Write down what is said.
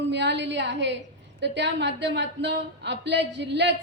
मिळालेली आहे, तर त्या माध्यमातनं आपल्या जिल्ह्याचं.